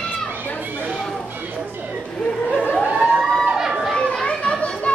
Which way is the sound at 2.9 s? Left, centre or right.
Right.